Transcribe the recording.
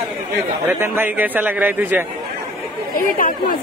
रतन भाई, कैसा लग रहा है तुझे?